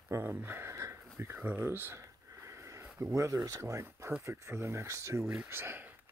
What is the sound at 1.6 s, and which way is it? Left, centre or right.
Speech, right.